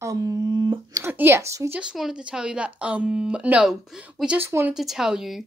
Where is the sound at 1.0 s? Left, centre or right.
Right.